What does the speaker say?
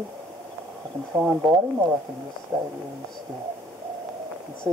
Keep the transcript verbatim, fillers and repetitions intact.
I can try and bite him, or I can just stay really still. You can see.